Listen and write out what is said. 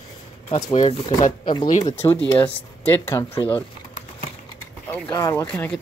That's weird because I believe the 2DS did come preloaded. Oh god, why can't I get